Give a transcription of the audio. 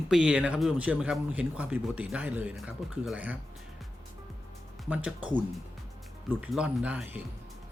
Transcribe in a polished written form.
ปีเลยนะครับทุกผู้ชมเชื่อไหมครับเห็นความผิดปกติได้เลยนะครับ ก็คืออะไรครับ มันจะขุ่น หลุดล่อนได้เห็น